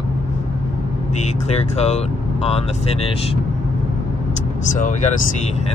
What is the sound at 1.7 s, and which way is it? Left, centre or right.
Speech, centre.